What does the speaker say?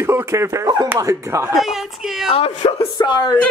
You okay, Perry? Oh my god. I got scared. I'm so sorry.